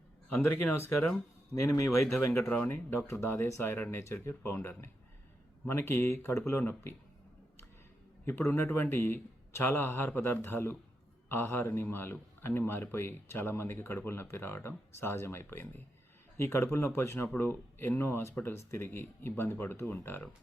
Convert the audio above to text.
అందరికీ నమస్కారం. నేను మీ వైద్య వెంకట్రావుని, డాక్టర్ దాదే సాయిరాడ్ నేచర్ క్యూర్ ఫౌండర్ని. మనకి కడుపులో నొప్పి, ఇప్పుడు ఉన్నటువంటి చాలా ఆహార పదార్థాలు, ఆహార నియమాలు అన్నీ మారిపోయి చాలామందికి కడుపులో నొప్పి రావడం సహజమైపోయింది. ఈ కడుపులో నొప్పి వచ్చినప్పుడు ఎన్నో హాస్పిటల్స్ తిరిగి ఇబ్బంది పడుతూ ఉంటారు.